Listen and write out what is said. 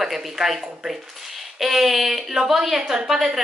Que picar y compré. Los body estos, el pack de tres.